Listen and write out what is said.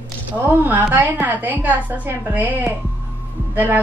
Oo nga, kaya natin. Kaso, siyempre, dalaga.